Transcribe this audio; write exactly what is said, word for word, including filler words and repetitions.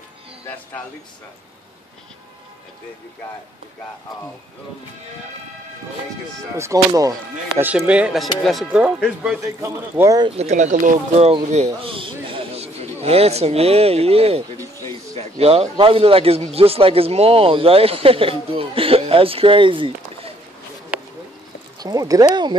That's Talisa. And then you got you got um What's going on? That's your man? That's your, that's your girl? His birthday coming up. Word? Looking like a little girl over there. Handsome, yeah, yeah. Pretty face that Yeah, probably look like his, just like his mom, right? That's crazy. Come on, get down, man.